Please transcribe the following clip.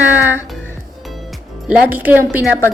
Lagi kayong pinapag